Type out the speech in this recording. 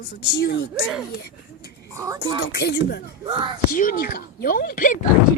지훈이 TV에 구독해주면 지훈이가 영팬.